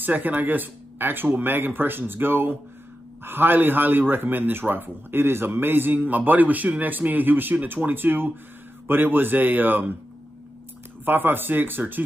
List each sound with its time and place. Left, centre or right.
0.0 s speech: right
11.1 s speech: right